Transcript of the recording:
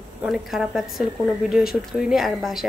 অনেক খারাপ লাগছিল, কোনো ভিডিও শ্যুট করিনি। আর বাসায়।